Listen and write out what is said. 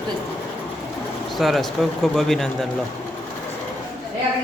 સરસ, ખૂબ ખૂબ અભિનંદન લો.